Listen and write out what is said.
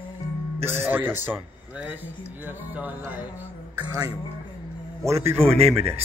This is the good son. Where's your son like? Kyle. What do people name this?